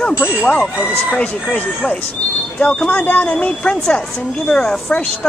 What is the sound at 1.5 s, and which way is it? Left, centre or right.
Speech, left.